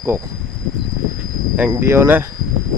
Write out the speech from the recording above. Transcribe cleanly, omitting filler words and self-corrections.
กก แห่งเดียวนะ